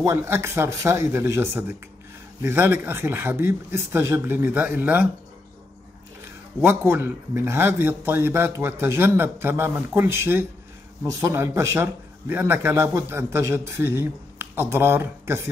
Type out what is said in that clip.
هو الأكثر فائدة لجسدك. لذلك أخي الحبيب، استجب لنداء الله وكل من هذه الطيبات، وتجنب تماما كل شيء من صنع البشر، لأنك لابد أن تجد فيه أضرار كثيرة.